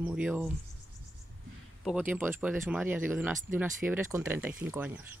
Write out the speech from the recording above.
Murió poco tiempo después de su madre, ya os digo, de unas fiebres con 35 años.